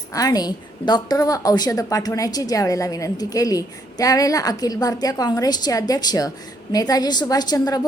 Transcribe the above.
आणि डॉक्टर व औषधं पाठवण्याची ज्यावेळेला विनंती केली, त्यावेळेला अखिल भारतीय काँग्रेसचे अध्यक्ष नेताजी सुभाषचंद्र.